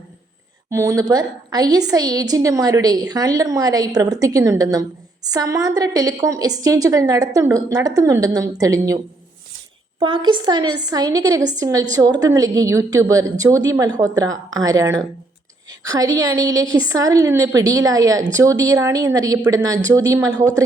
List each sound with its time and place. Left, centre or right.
0.7 s a woman's voice: centre
10.0 s a woman's voice: right